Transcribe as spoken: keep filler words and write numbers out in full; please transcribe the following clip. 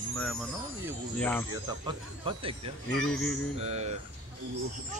Man nauda ieguldīta, Jā. Ja tā pat, pateikt, ja? Ir, ir, ir, ir. Eh, uz